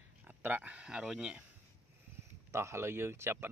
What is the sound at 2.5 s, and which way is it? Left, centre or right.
Speech, right.